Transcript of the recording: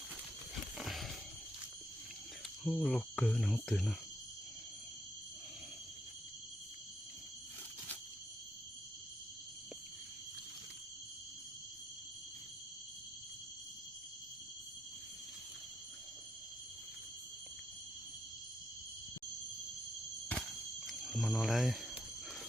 Ub, loj kawg no twg no. Hmo no lawm.